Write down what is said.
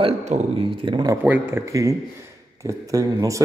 Cuarto y tiene una puerta aquí que no sé.